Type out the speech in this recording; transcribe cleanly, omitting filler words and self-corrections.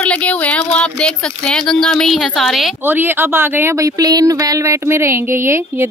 लगे हुए हैं वो आप देख सकते हैं, गंगा में ही है सारे। और ये अब आ गए हैं भाई प्लेन वेलवेट में रहेंगे ये।